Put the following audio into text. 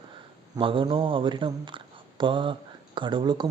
மகனோ அவரிடம், அப்பா, கடவுளுக்கும்.